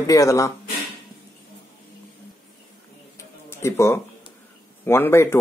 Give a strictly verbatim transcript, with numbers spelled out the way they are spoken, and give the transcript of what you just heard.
எப்படி எழுதலாம்? இப்போ one by two.